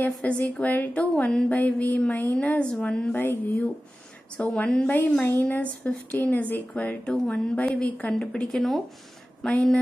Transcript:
F is equal to 1 by V minus 1 by U. So 1 by minus 15 is equal to 1 by V கண்டுபிடிக்கணும். Minus.